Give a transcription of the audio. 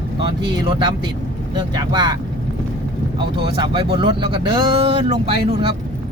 ตอนที่รถดำติด เนื่องจากว่า เอาโทรศัพท์ไว้บนรถแล้วก็เดินลงไปนู่นครับ